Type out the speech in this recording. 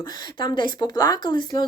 Там десь поплакали, сльози.